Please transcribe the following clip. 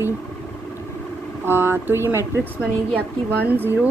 तो ये मैट्रिक्स बनेगी आपकी 1 0।